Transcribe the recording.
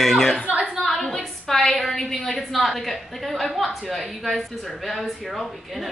No, it's not out of spite or anything. Like it's not like I want to. You guys deserve it. I was here all weekend.